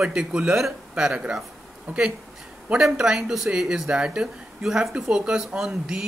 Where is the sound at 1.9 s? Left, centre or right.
Right.